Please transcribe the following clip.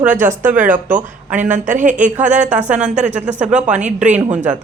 थोडा जास्त वेळ लागतो आणि नंतर हे एखाद्या तासानंतर याच्यातलं सगळं पाणी ड्रेन होऊन जातं.